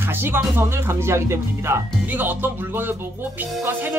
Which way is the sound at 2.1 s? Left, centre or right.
Right.